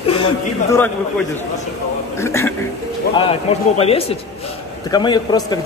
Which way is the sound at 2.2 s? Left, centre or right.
Centre.